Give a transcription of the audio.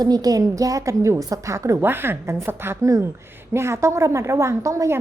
มีเกณฑ์แยกกันอยู่สักพักหรือว่าห่างกันสักพักหนึ่งนะคะต้องระมัดระวังต้องพยายาม